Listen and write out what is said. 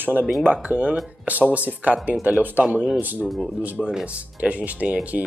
Funciona bem bacana, é só você ficar atento ali aos tamanhos dos banners que a gente tem aqui.